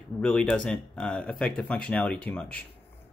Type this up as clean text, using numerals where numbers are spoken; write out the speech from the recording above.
Really doesn't affect the functionality too much.